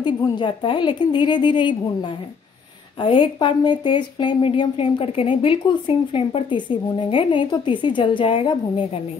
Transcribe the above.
भून जाता है, लेकिन धीरे धीरे ही भूनना है। एक बार में तेज flame, medium flame करके नहीं, बिल्कुल सिम फ्लेम पर तीसी भूनेंगे, नहीं तो तीसी जल जाएगा, भूनेगा नहीं।